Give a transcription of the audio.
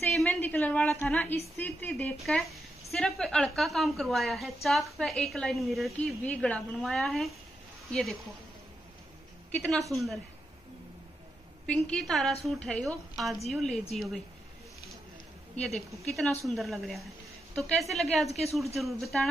ये मेहंदी कलर वाला था ना, इसी देख के सिर्फ हल्का काम करवाया है, चाक पे एक लाइन मिरर की, वी गला बनवाया है। ये देखो कितना सुंदर है, पिंकी थारा सूट है यो, आ जियो ले जियो भाई। ये देखो कितना सुंदर लग रहा है। तो कैसे लगे आज के सूट जरूर बताना।